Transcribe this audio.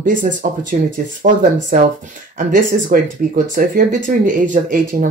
business opportunities for themselves, and this is going to be good. So if you're between the age of 18 and